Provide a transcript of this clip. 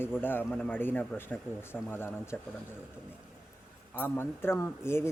కూడా మనం అడిగిన ప్రశ్నకు సమాధానం చెప్పడం జరుగుతుంది. ఆ మంత్రం ఏ